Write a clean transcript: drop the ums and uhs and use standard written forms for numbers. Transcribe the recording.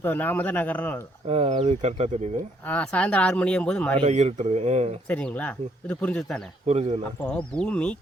இப்போ நாம தான் நகர்றோம். அது கரெக்டாக தெரியுது. சாயந்தரம் 6 மணி போது மறை இருட்டுறது. சரிங்களா? இது புரிஞ்சது தானே? புரிஞ்சுதுண்ணா. அப்போது பூமி.